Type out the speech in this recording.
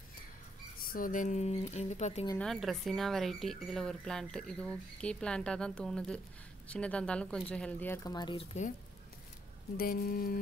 So then இது பார்த்திங்கன்னா ட்ரெஸ்ஸினா variety. இதில் ஒரு பிளான்ட்டு, இது ஓகே பிளான்ட்டாக தான் தோணுது. சின்னதாக இருந்தாலும் கொஞ்சம் ஹெல்த்தியாக இருக்க மாதிரி இருக்குது. தென்